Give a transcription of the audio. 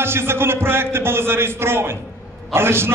Наші законопроекти були зареєстровані. Але ж